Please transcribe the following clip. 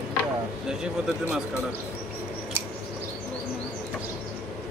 দেশি পদ্ধতি মাছ কাটার।